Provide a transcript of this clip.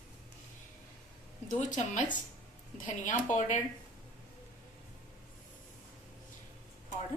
2 चम्मच धनिया पाउडर और।